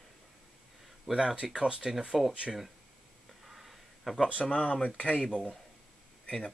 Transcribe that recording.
without it costing a fortune. I've got some armoured cable in a